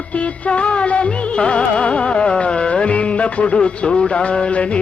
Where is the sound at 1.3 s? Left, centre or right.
Left.